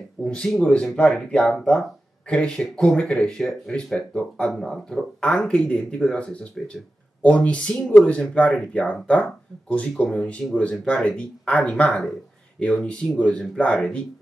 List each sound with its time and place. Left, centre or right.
0.2 s speech: centre